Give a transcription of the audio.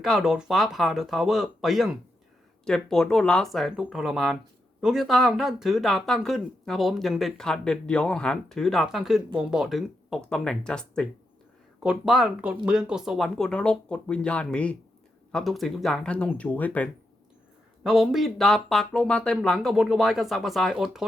ก้าวโดดฟ้าผ่า The Tower เปียง เจ็บปวดรวดร้าวแสนทุกข์ทรมานดวงชะตาของท่านถือดาบตั้งขึ้นนะครับผมอย่างเด็ดขาดเด็ดเดี่ยวอาหารถือดาบตั้งขึ้นบ่งบอกถึงตกตำแหน่ง justice กฎบ้านกฎเมืองกฎสวรรค์กฎนรกกฎวิญญาณมีครับทุกสิ่งทุกอย่างท่านต้องอยู่ให้เป็น นะผมมีดดาบปักลงมาเต็มหลังกระวนกระวายกระสับกระส่ายอดทน